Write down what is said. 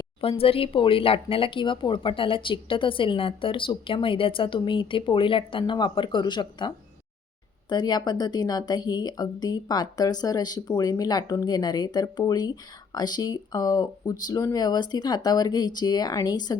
पण जर ही पोळी लाटण्याला किंवा पोळपाटाला चिकटत असेल ना, तर सुक्या मैद्याचा तुम्ही इथे पोळी लाटताना वापर करू शकता. तर या पद्धतीनं आता ही अगदी पातळसर अशी पोळी मी लाटून घेणार आहे. तर पोळी अशी उचलून व्यवस्थित हातावर घ्यायची आहे आणि.